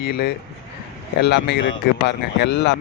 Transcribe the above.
எல்லாமே இருக்குது பாருங்கள். எல்லாமே.